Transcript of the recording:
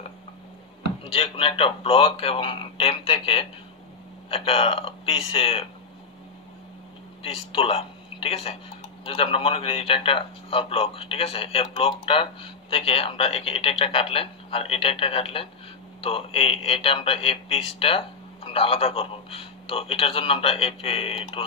যে কোনো একটা ব্লক এবং টেম থেকে একটা পিস তোলা, ঠিক আছে। যদি আমরা মনে করি এটা একটা ব্লক, ঠিক আছে, এই ব্লকটা থেকে আমরা এটা একটা কাটলেন আর এটা একটা কাটলেন, তো এটা আমরা এই পিসটা আমরা আলাদা করব। তো এটার জন্য আমরা এই টুল।